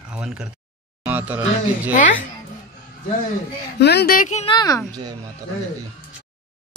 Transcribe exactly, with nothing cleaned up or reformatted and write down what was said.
हवन करते। माता रानी की जय। मैंने देखी ना। जय माता रानी की।